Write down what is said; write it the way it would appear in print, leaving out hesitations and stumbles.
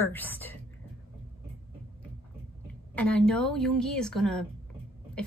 First. And I know Yoongi is gonna, if